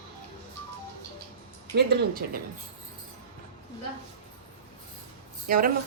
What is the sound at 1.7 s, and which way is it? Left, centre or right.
Speech, right.